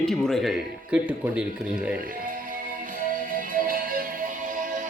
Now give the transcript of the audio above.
விரிவுரைகள் கேட்டுக்கொண்டிருக்கிறீர்கள்.